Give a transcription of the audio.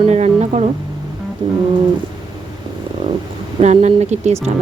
রান্না করো তো রান্নার নাকি টেস্ট আলাদা।